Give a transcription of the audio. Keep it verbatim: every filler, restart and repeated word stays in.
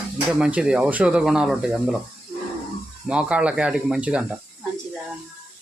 అంటే మంచిది, ఔషధ గుణాలు ఉంటాయి అందులో. మోకాళ్ళ కాటికి మంచిదంట. మంచిదా?